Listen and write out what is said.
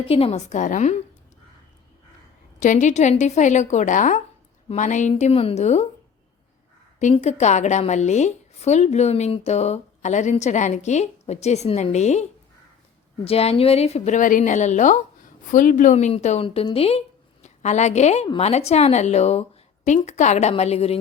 అందరికీ నమస్కారం. 2025లో కూడా మన ఇంటి ముందు పింక్ కాగడా మల్లి ఫుల్ బ్లూమింగ్తో అలరించడానికి వచ్చేసిందండి. జనవరి, ఫిబ్రవరి నెలల్లో ఫుల్ బ్లూమింగ్తో ఉంటుంది. అలాగే మన ఛానల్లో పింక్ కాగడా మల్లి గురించి.